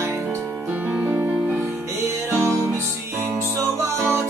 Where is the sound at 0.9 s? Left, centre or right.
Right.